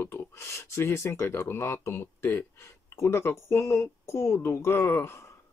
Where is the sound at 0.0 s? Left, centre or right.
Left.